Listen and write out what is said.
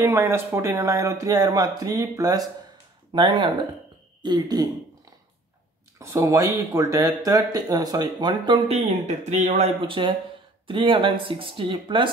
Minus 14 என்ன ஆயிரும்? 3 ஆயிருமா? 3 plus 980. So y equal to 30, sorry, 120 into 3 எவ்வளோ ஆகிப்போச்சு? 360 plus.